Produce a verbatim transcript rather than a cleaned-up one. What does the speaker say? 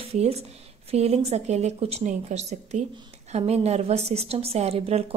Feels, feelings अकेले कुछ नहीं कर सकती। हमें nervous system, cerebral.